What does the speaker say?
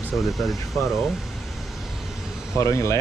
Esse é o detalhe de farol. Farol em LED.